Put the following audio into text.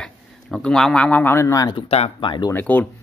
Nó cứ ngoáo ngoáo ngoáo ngoáo lên loa thì chúng ta phải đồn lại côn.